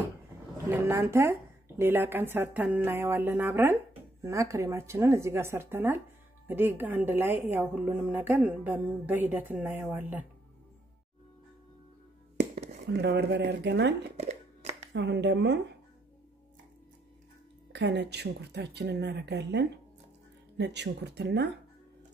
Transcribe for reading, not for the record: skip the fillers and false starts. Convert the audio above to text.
ለእናንተ ሌላ ቀን ሰርተን እናየዋለን አብረን። እና ክሬማችንን እዚህ ጋር ሰርተናል። እንግዲህ አንድ ላይ ያው ሁሉንም ነገር በሂደት እናየዋለን። ቁንዶ በርበሬ አድርገናል። አሁን ደግሞ ከነጭ ሽንኩርታችን እናደርጋለን። ነጭ ሽንኩርትና